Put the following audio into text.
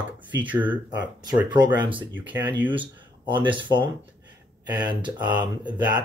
Feature, programs that you can use on this phone. And that